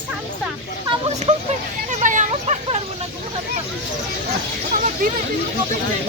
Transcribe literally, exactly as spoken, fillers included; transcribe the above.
Amo songphai, bai amo pai parbo na. Amar bibek.